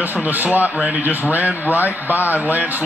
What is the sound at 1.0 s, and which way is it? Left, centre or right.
A man's voice, right.